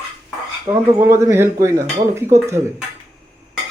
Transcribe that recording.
তখন তো বলবো যে আমি হেল্প করি না। বলো কী করতে হবে?